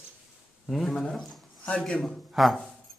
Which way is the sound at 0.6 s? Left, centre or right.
Centre.